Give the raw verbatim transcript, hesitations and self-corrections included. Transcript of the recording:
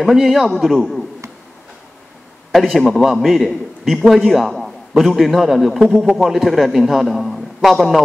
မမြင်ရဘူးသူတို့။ အဲ့ဒီချိန်မှာဘဘမေးတယ်၊ ဒီပွဲကြီးကဘယ်သူတင်ထားတာလဲ။ ဖိုးဖိုးဖွားဖွားလက်ထက်ကလေးတင်ထားတာ သာသနာ။